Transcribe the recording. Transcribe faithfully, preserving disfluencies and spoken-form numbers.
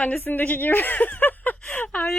Sahnesindeki gibi. Her